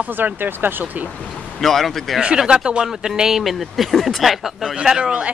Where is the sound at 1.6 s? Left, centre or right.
Centre.